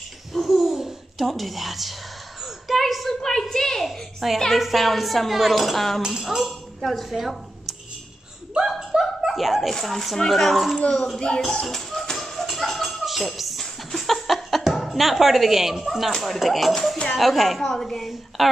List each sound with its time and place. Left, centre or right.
0.3 s babbling: centre
1.2 s a woman's voice: centre
2.4 s a sound: centre
3.2 s a woman's voice: centre
3.8 s a woman's voice: centre
8.6 s a sound: centre
9.2 s chuckle: centre
9.7 s a woman's voice: centre
11.1 s a sound: centre
11.6 s music: centre
12.4 s a sound: centre
14.7 s a woman's voice: centre
18.4 s a woman's voice: centre